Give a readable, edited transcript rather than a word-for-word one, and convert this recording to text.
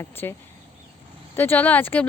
যাচ্ছে। তো চলো আজকে।